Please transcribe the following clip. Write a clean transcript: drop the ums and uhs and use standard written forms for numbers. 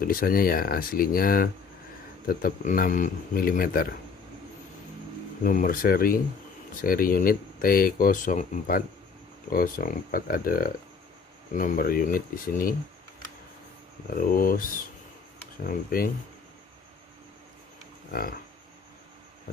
Tulisannya ya, aslinya tetap 6 mm. Nomor seri unit T04 04, ada nomor unit di sini. Terus samping.